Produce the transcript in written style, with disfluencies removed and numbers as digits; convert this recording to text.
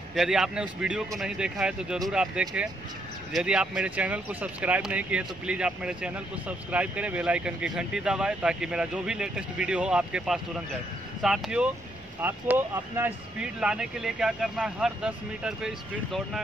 यदि आपने उस वीडियो को नहीं देखा है तो ज़रूर आप देखें। यदि आप मेरे चैनल को सब्सक्राइब नहीं किए तो प्लीज़ आप मेरे चैनल को सब्सक्राइब करें, बेल आइकन की घंटी दबाएं ताकि मेरा जो भी लेटेस्ट वीडियो हो आपके पास तुरंत जाए। साथियों, आपको अपना स्पीड लाने के लिए क्या करना है, हर 10 मीटर पे स्पीड दौड़ना है।